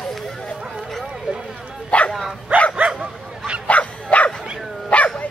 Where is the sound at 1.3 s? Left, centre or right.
Centre.